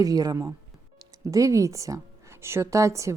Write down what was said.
Перевіримо. Дивіться, що таці.